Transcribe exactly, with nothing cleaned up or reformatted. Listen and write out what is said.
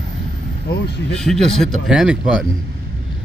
Oh, she hit She just hit the panic button.